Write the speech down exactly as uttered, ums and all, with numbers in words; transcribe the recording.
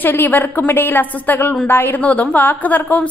ചൊല്ലി ഇവർക്കുമിടയിൽ അസ്വസ്ഥതകൾ ഉണ്ടായിരുന്നുവെന്നും വാക്കുതർക്കവും.